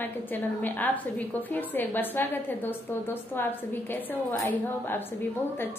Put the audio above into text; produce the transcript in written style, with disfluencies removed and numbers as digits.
के चैनल में आप सभी को फिर से एक बार स्वागत है। दोस्तों आप सभी कैसे हो? I hope आप सभी बहुत अच्छे।